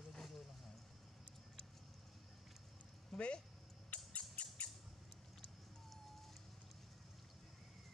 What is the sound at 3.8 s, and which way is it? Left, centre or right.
Squawk, left.